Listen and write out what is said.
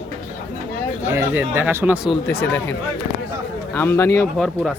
এই যে দেখাশোনা চলতেছে দেখেন, আমদানিও ভরপুর আছে।